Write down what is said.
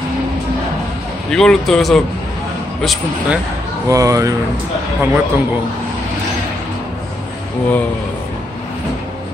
이걸로 또 여기서 몇십 분 보네? 와, 이거 방금 했던 거. 와.